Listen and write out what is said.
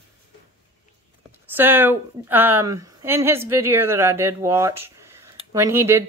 So, in his video that I did watch, when he did